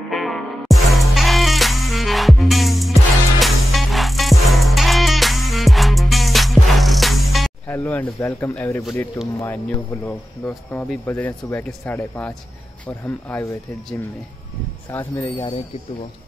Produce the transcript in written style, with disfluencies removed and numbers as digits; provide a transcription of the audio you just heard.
Hello and welcome everybody to my new vlog. दोस्तों अभी बज रहे हैं सुबह के 5:30 और हम आए हुए थे जिम में, साथ में ले जा रहे हैं किट्टू को।